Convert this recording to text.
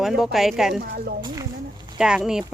มันบ่ไกลกัน มาหลงในนั้นนะ จากนี่